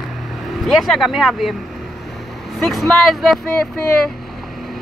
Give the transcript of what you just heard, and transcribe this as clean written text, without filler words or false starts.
Yes, I got me have him. 6 miles left.